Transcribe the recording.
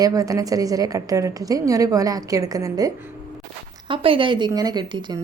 അതേപോലെ തന്നെ ചെറിയ ചെറിയ കട്ടുകളിട്ടിട്ട് ഞൊറി പോലെ ആക്കിയെടുക്കുന്നുണ്ട്. അപ്പോൾ ഇതിങ്ങനെ കെട്ടിയിട്ടുണ്ട്.